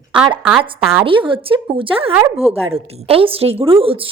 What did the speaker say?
আর আজ তারই হচ্ছে পূজা আর ভোগারতি। এই শ্রীগুরু উৎসব।